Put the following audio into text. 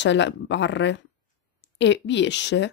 Cioè le barre, e vi esce.